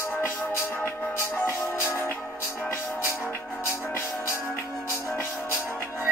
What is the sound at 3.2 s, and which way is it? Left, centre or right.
Music, left.